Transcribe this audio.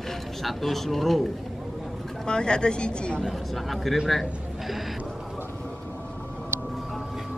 Satu seluruh. Mau 101. Selak maghrib rek.